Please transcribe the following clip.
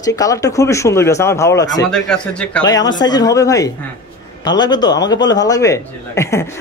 কালারটা খুবই সুন্দর ভিউয়ার্স, আমার ভালো লাগছে। আমাদের কাছে যে ভাই আমার সাইজের হবে ভাই? হ্যাঁ। ভালো লাগবে তো? আমাকে বলে ভালো লাগবে? জি, লাগবে।